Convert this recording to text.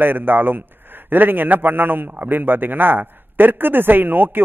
இருந்தாலும் இதில் நீங்கள் என்ன பண்ணணும் அப்படின்னு பார்த்தீங்கன்னா, தெற்கு திசை நோக்கி.